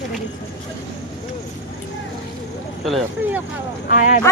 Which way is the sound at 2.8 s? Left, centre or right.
Centre.